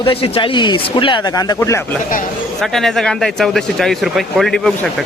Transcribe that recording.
1440. कुठला आहे आता कांदा? कुठला आहे आपला? सटाण्याचा कांदा आहे, 1440 रुपये. क्वालिटी बघू शकता.